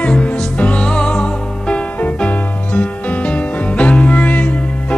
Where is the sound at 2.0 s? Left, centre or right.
Left.